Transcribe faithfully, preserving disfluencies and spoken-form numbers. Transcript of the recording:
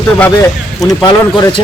ভাবে উনি পালন করেছে।